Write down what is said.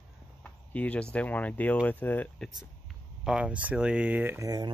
He just didn't want to deal with it. It's obviously in